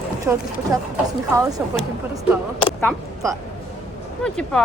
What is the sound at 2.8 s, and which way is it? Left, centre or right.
Speech, centre.